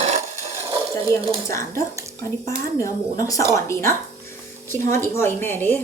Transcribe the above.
จะเรียงลงจานเด้อ อันนี้ป้าเนื้อหมูเนาะสะอ่อนดีเนาะ คิดฮอดอีพ่ออีแม่เด้